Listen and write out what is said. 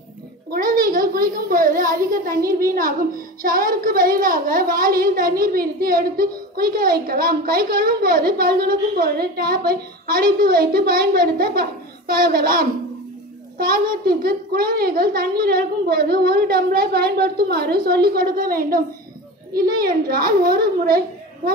குழந்தைகள் குளிக்கும் பொழுது அதிக தண்ணீர் வீணாகும். ஷவருக்கு பதிலாக வாளியில் தண்ணீர் பிடித்து எடுத்து குளிக்க வைக்கலாம். கை கழுவும் போது, பல் துலக்கும் போது டேப்பை அடைத்து வைத்து பயன்படுத்த பழகலாம். தாகத்திற்கு குழந்தைகள் தண்ணீர் எடுக்கும் போது ஒரு டம்ளர் பயன்படுத்துமாறு சொல்லிக் கொடுக்க வேண்டும். இல்லை என்றால் ஒரு முறை.